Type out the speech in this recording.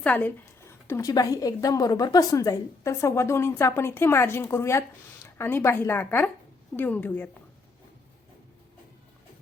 चालेल, तुमची बाही एकदम बरोबर बसून जाईल. तर 2.25 इंच आपण इथे मार्जिन करूयात आणि बाहीला आकार देऊन घेऊयात.